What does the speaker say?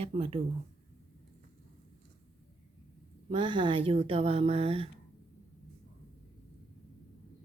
บมาดู มาหาอยู่แต่ว่ามา